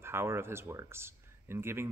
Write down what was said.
Power of his works, in giving.